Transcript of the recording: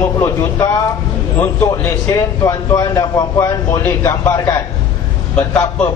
50 juta untuk lesen, tuan-tuan dan puan-puan boleh gambarkan betapa.